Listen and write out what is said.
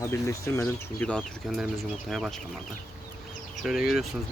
Birleştirmedim çünkü daha türkenlerimiz yumurtaya başlamadı. Şöyle görüyorsunuz.